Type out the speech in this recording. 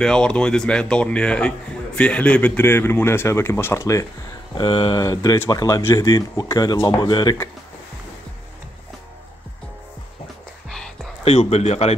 ورضوان داز معايا الدور النهائي في حليب الدراري بالمناسبة كما شرط ليه. الدراري تبارك الله مجهدين وكال اللهم بارك. أيوب بان لي قرا.